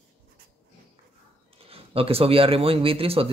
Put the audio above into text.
Okay, so we are removing V3, so